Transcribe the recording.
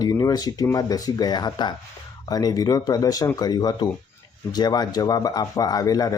યુનિવર્સિટીમાં ધસી ગયા હતા અને વિરોધ પ્રદર્શન કર્યું હતું. જેમાં જવાબ આપવા આવેલા.